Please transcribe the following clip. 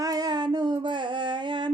अनुभयान.